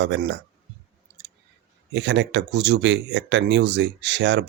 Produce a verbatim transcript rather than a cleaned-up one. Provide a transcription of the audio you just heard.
পাবেন না। এখানে একটা গুজবে, একটা নিউজে শেয়ার।